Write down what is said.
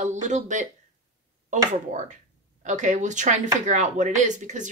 A little bit overboard, okay, with trying to figure out what it is, because